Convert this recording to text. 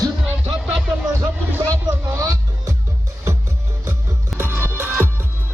ทีมงานครับรับกันเลยครับยินดีรับเลยนะ